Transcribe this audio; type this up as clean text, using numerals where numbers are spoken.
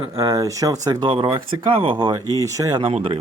Що в цих добривах цікавого і що я намудрив.